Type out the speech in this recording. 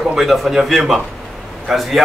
Kwamba inafanya vyema kazi.